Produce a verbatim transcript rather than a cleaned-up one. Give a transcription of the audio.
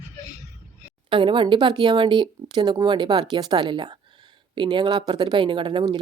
അങ്ങനെ വണ്ടി പാർക്ക് ചെയ്യാൻ വേണ്ടി ചെന്ന് നോക്കുമ്പോൾ വണ്ടി പാർക്ക് ചെയ്യാൻ സ്ഥലമില്ല. പിന്നെ ഞങ്ങൾ അപ്പുറത്തൊരു പൈനും കടന്റെ മുന്നിൽ.